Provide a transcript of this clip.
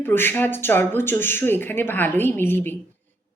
প্রসাদ চর্বচস্য এখানে ভালোই মিলিবে।